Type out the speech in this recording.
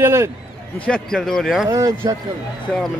مشكل ذولي ها؟ إيه مشكل. سلام.